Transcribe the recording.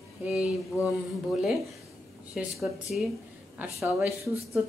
এই বলে শেষ করছি। আর সবাই সুস্থ।